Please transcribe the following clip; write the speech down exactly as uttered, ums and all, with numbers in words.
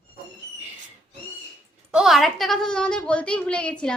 ও, আর একটা কথা তোমাদের বলতেই ভুলে গেছিলাম।